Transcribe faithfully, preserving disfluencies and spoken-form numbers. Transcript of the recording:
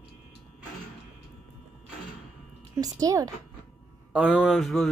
I'm scared. I don't know what I'm supposed to.